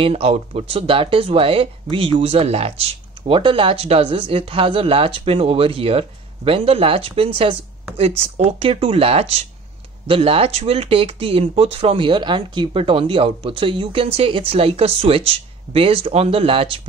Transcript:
Main output. So that is why we use a latch. What a latch does is it has a latch pin over here. When the latch pin says it's okay to latch, the latch will take the inputs from here and keep it on the output. So you can say it's like a switch based on the latch pin.